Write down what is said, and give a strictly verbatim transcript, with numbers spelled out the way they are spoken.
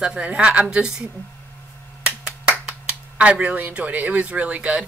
Stuff, and I'm just, I really enjoyed it. It was really good.